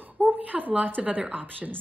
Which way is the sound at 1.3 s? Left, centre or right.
Right.